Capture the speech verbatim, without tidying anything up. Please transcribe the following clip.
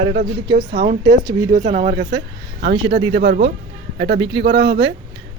আর এটা যদি কেউ sound test video চান আমার কাছে, আমি সেটা দিতে পারবো। এটা বিক্রি করা হবে।